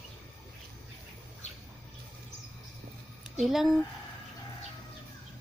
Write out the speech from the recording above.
Ilang